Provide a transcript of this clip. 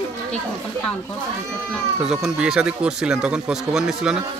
ঠিক মতন খাওয়ান খরচ দিতেছ না। তো যখন বিয়ে শাদী করছিলেন তখন খোঁজ খবর নিছিল না?